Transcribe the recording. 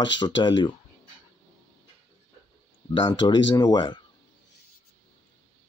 Much to tell you than to reason well.